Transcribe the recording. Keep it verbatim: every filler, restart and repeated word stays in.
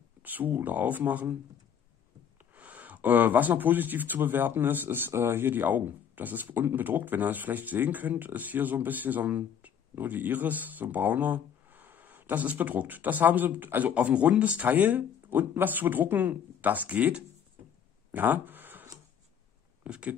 Zu- oder aufmachen. Äh, was noch positiv zu bewerten ist, ist äh, hier die Augen. Das ist unten bedruckt. Wenn ihr das vielleicht sehen könnt, ist hier so ein bisschen so ein, nur die Iris, so ein brauner. Das ist bedruckt. Das haben sie, also auf ein rundes Teil unten was zu bedrucken, das geht. Ja. Das geht.